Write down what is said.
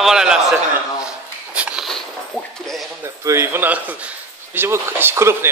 Var eləsin. Uy, bu ayağım da böyük, bu nə? Bizim bu krupni.